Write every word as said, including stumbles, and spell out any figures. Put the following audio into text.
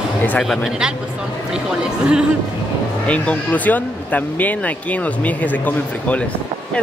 Exactamente. En general, pues son frijoles. En conclusión, también aquí en los Mijes se comen frijoles.